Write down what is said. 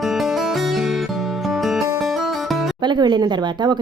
లోపలికి వెళ్ళిన తర్వాత ఒక